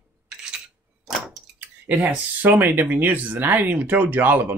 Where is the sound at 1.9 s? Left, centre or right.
Right.